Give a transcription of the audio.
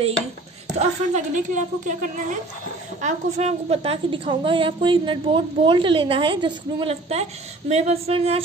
तो अब फ्रेंड्स अगले के लिए आपको क्या करना है, आपको फ्रेंड आपको बता के दिखाऊंगा। ये आपको एक nut bolt bolt लेना है जो स्क्रू में लगता है। मेरे पास फ्रेंड यहाँ।